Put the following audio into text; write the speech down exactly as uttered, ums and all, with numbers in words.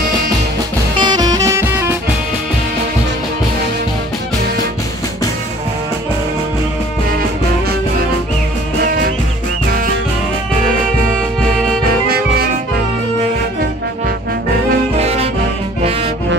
(no speech)